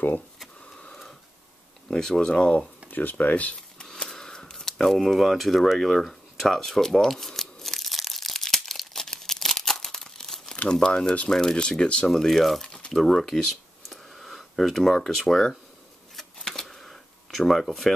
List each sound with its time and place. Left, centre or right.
1.9 s speech: centre
2.9 s speech: left
4.0 s a sound: centre
10.7 s speech: centre
12.1 s speech: centre
12.6 s a sound: centre
16.2 s camera: centre